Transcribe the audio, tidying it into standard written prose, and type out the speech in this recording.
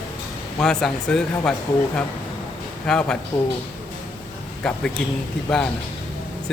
มาสั่งซื้อข้าวผัดปูครับ ข้าวผัดปู กลับไปกินที่บ้าน